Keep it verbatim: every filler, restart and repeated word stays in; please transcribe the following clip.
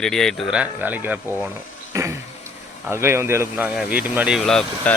Ready ஆகிட்டு இருக்கிறேன். வேலைக்கு வேறு போகணும். அதுவே வந்து எழுப்புனாங்க. வீட்டு முன்னாடி இவ்வளோ குட்டை.